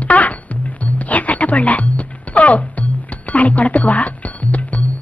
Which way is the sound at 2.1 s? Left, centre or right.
Left.